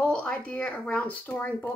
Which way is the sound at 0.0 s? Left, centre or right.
Centre.